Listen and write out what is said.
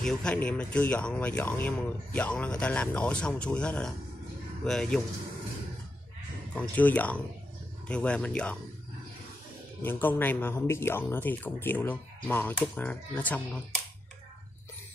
Hiểu khái niệm là chưa dọn và dọn nha mọi người. Dọn là người ta làm nổi xong xuôi hết rồi đó, về dùng. Còn chưa dọn thì về mình dọn. Những con này mà không biết dọn nữa thì cũng chịu luôn, mò chút là nó xong thôi.